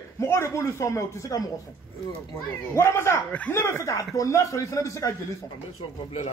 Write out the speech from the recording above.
Mɔgɔw de b'olu sɔn, mais u tɛ se ka mɔgɔ sɔn. Waramasa, ne bɛ fɛ k'a dɔn n'a sɔrɔ i fana bɛ se ka jeli sɔn. An bɛ sɔn complet la.